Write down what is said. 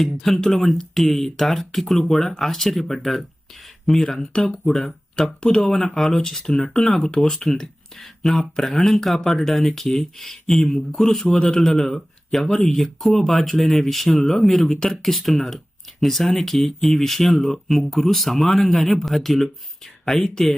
సిద్ధాంతుల వంటి తార్కికులు కూడా ఆశ్చర్యపడ్డారు. మీరంతా కూడా తప్పుదోవన ఆలోచిస్తున్నట్టు నాకు తోస్తుంది. నా ప్రాణం కాపాడడానికి ఈ ముగ్గురు సోదరులలో ఎవరు ఎక్కువ బాధ్యులనే విషయంలో మీరు వితర్కిస్తున్నారు. నిజానికి ఈ విషయంలో ముగ్గురు సమానంగానే బాధ్యులు. అయితే.